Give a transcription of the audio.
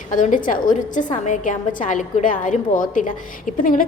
അതുകൊണ്ട് ഒരു ഉച്ച സമയമൊക്കെ ആകുമ്പോൾ ചാലിക്കൂടെ ആരും പോകത്തില്ല. ഇപ്പം നിങ്ങൾ